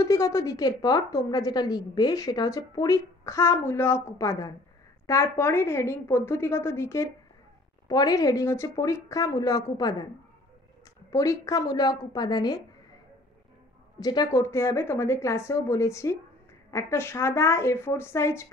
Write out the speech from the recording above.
পদ্ধতিগত দিকের পর তোমরা যেটা লিখবে সেটা হচ্ছে পরীক্ষামূলক উপাদান। তারপরের হেডিং, পদ্ধতিগত দিকের পরের হেডিং হচ্ছে পরীক্ষামূলক উপাদান। পরীক্ষামূলক উপাদানে যেটা করতে হবে, তোমাদের ক্লাসেও বলেছি, একটা সাদা A4 size.